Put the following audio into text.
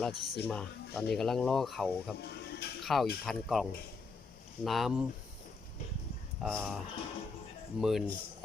ราชสีมา ตอนนี้กำลังล่อเขาครับ ข้าวอีก1,000กล่อง น้ำ10,000